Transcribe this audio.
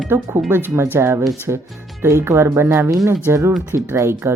તો ખૂબ જ મજા આવે છે. તો એકવાર બનાવીને જરૂરથી ટ્રાય કરજો.